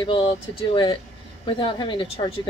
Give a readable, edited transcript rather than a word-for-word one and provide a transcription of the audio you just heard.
Able to do it without having to charge you.